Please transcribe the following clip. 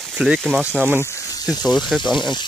Pflegemaßnahmen sind solche dann.